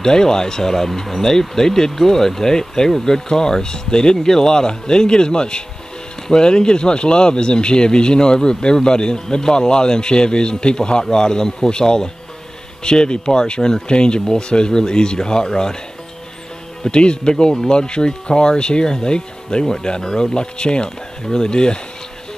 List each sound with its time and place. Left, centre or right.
0.0 s speech: left
16.8 s speech: left
18.9 s speech: centre